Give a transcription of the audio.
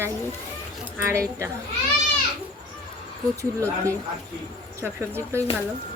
আর এইটা কচুর লতি, সব সবজিগুলোই ভালো।